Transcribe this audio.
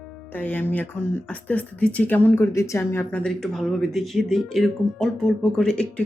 তাই আমি এখন আস্তে আস্তে দিচ্ছি। কেমন করে দিচ্ছি আমি আপনাদের একটু ভালোভাবে দেখিয়ে দিই। এরকম অল্প অল্প করে একটু।